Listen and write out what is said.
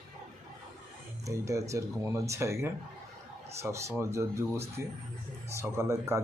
এইটা হচ্ছে ঘুমানোর জায়গা, সবসময় জোর বস্তি। সকালে কাজ।